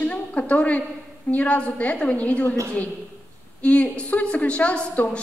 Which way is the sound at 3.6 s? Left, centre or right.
Left.